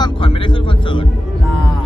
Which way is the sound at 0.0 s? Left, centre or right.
Centre.